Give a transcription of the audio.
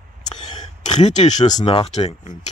Kritisches Nachdenken.